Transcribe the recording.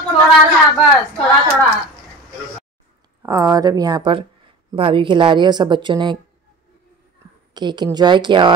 थोड़ा सा बस, थोड़ा थोड़ा। और अब यहाँ पर भाभी खिला रही है, सब बच्चों ने केक एंजॉय किया।